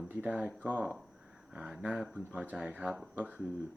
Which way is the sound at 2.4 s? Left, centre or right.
Right.